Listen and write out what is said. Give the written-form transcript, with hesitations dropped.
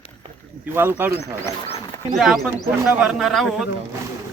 ती वाळू काढून ठेवा. म्हणजे आपण खड्डा भरणार आहोत.